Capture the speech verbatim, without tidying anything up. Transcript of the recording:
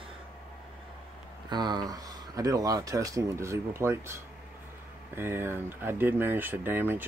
Uh, I did a lot of testing with the zebra plates, and I did manage to damage.